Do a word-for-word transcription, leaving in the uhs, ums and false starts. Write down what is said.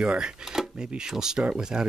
Maybe she'll start without.